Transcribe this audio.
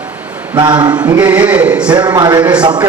நான் இங்கேயே சேரமாரிலே சப்.